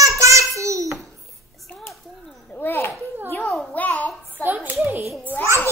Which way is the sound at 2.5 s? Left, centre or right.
Left.